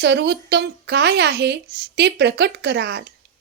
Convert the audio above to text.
सर्वोत्तम काय आहे ते प्रकट कराल.